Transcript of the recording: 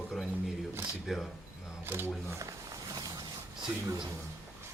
По крайней мере, у себя довольно серьезную.